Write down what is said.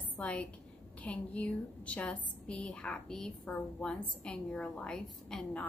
Like, can you just be happy for once in your life and not